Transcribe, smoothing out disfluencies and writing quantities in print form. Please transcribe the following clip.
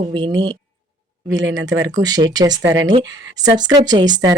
విని వీలైనంత వరకు షేర్ చేస్తారని, సబ్స్క్రైబ్ చేయిస్తారు.